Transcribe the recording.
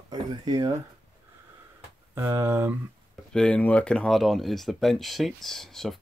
Over here, I've been working hard on is the bench seats. So I've